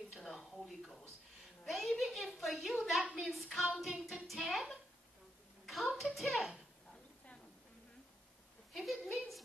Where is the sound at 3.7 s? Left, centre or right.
Centre.